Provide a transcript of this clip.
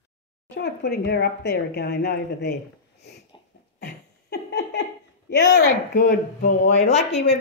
Try putting her up there again, over there. You're a good boy. Lucky we've